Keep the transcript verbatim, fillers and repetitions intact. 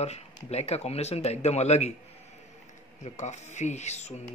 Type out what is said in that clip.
Black का combination एकदम अलग ही, जो काफ़ी सुंदर।